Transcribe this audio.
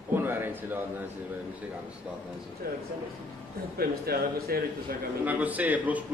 Konverentsilaadne asi või mis iganes laadne asi. See oleks põhimõtteliselt hea nagu see üritus, aga mingi Nagu C++.